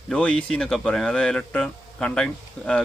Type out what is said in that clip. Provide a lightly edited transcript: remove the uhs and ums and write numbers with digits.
Law EC എന്നൊക്കെ പറയും. അതായത് ഇലക്ട്രോൺ.